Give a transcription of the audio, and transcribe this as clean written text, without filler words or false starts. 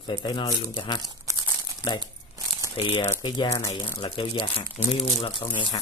Về tới nơi luôn cho ha. Đây thì cái da này là kêu da hạt miêu, là con nghe hạt.